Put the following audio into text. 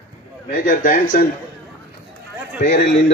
Major Dhyan Chand பெயரில் இன்று.